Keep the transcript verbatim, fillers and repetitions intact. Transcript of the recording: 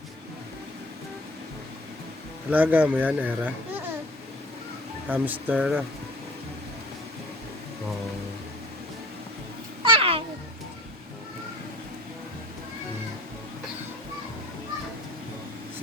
Alaga mo yan, Era? Mm-mm. Hamster na. Oh.